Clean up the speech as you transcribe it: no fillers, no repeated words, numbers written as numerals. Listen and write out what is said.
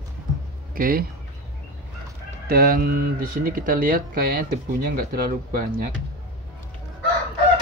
Oke. Dan di sini kita lihat kayaknya debunya nggak terlalu banyak.